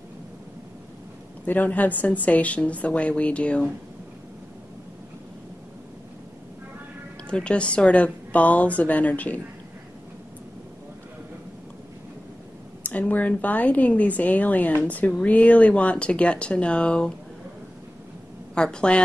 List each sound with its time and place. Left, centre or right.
1.4 s a woman's voice: left
7.2 s a woman's voice: centre
12.8 s a woman's voice: centre
18.5 s a woman's voice: centre